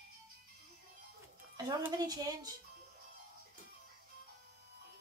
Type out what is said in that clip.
I don't have any change.